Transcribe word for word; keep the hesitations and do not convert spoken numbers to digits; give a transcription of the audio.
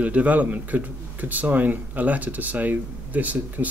Development could could sign a letter to say this.